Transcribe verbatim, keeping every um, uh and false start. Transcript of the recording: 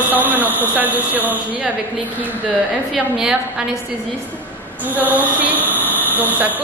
Ressemble notre salle de chirurgie avec l'équipe d'infirmières, anesthésistes. Nous avons aussi donc sa.